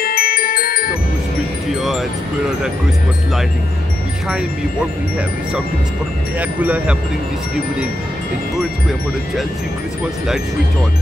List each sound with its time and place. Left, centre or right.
0.0 s glockenspiel: left
1.8 s music: centre
6.6 s speech: centre